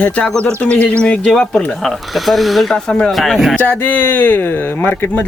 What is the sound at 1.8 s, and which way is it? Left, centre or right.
Speech, centre.